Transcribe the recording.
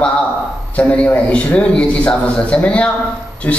4 28 هي 9.8.